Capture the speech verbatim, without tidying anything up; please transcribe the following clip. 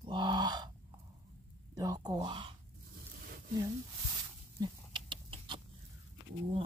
Wow. Doko. Yan. Oh.